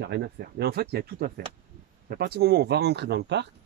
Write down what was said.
n'y a rien à faire. Mais en fait, il y a tout à faire. À partir du moment où on va rentrer dans le parc,